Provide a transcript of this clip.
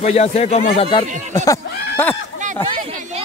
Pues ya sé cómo sacar.